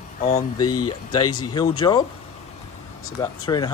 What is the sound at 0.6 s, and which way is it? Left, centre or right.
Speech, left.